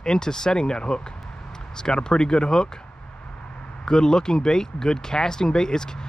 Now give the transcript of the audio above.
into setting that hook. It's got a pretty good hook, good looking bait, good casting bait.